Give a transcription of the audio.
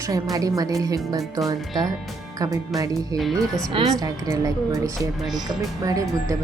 Try ಮಾಡಿ ಮನೇಲಿ ಹೆಂಗೆ ಬಂತು ಅಂತ ಕಮೆಂಟ್ ಮಾಡಿ ಹೇಳಿ. ರೆಸಿಪಿ ಇಷ್ಟ ಆಗಿದ್ರೆ ಲೈಕ್ ಮಾಡಿ, ಶೇರ್ ಮಾಡಿ, ಕಮೆಂಟ್ ಮಾಡಿ. ಮುಂದೆ.